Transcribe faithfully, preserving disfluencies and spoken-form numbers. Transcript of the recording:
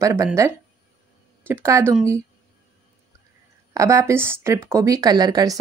पर बंदर चिपका दूंगी। अब आप इस स्ट्रिप को भी कलर कर सकते।